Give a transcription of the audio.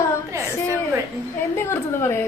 എന്നെ കുറിച്ചൊന്നും പറയാ.